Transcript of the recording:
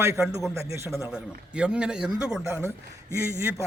കണ്ടുകൊണ്ട് അന്വേഷണം നടത്തണം. എങ്ങനെ, എന്തുകൊണ്ടാണ് ഈ